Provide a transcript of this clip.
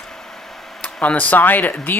On the side,